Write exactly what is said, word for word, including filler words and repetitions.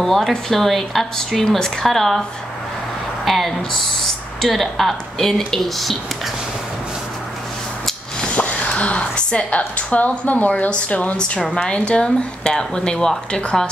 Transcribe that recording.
Water flowing upstream was cut off and stood up in a heap. Set up twelve memorial stones to remind them that when they walked across.